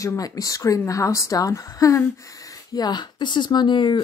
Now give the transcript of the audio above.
You'll make me scream the house down. Yeah, this is my new